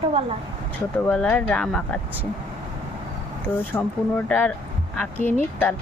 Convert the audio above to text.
ছোটোবেলার রাম আঁকাচ্ছে। তো সম্পূর্ণটা আঁকিয়ে নিক। তারপর।